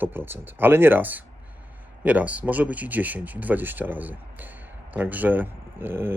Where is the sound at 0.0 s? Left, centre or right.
Right.